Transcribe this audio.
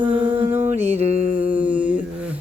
우리를.